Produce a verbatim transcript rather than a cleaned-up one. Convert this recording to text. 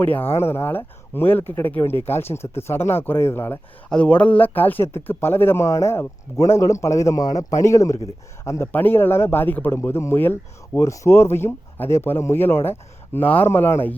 அப்படி ஆனதுனால முயலுக்கு கிடைக்க வேண்டிய கால்சியம் சத்து சடனாக குறையிறதுனால அது உடலில் கால்சியத்துக்கு பலவிதமான குணங்களும் பலவிதமான பணிகளும் இருக்குது. அந்த பணிகள் எல்லாமே பாதிக்கப்படும் போது முயல் ஒரு சோர்வையும் அதே போல் முயலோட நார்மலான.